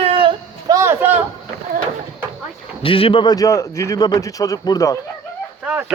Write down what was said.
Sağ sağ. Cici bebeci, cici bebeci çocuk burada. Sağ.